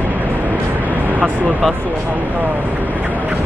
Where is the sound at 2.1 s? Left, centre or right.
Right.